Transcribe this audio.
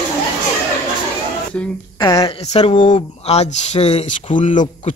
Singh. Sir वो आज school लोग कुछ।